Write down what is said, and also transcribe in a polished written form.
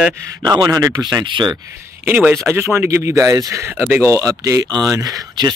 Not 100% sure. Anyways, I just wanted to give you guys a big old update on just